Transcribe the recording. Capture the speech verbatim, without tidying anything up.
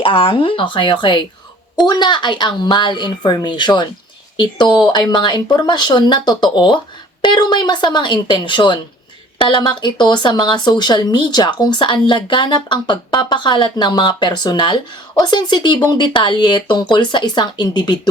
Ang Okay, okay. Una ay ang malinformation. Ito ay mga impormasyon na totoo pero may masamang intensyon. Talamak ito sa mga social media kung saan laganap ang pagpapakalat ng mga personal o sensitibong detalye tungkol sa isang individual.